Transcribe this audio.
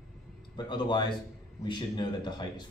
But otherwise, we should know that the height is